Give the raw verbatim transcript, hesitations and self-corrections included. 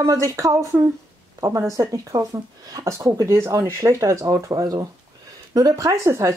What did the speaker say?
Kann man sich kaufen. Braucht man das Set nicht kaufen. Das Krokodil ist auch nicht schlecht als Auto, also. Nur der Preis ist halt.